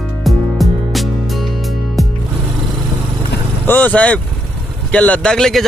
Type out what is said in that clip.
ओ साहेब, क्या लद्दाख लेके?